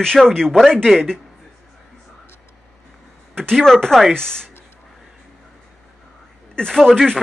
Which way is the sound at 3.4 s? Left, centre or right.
Centre.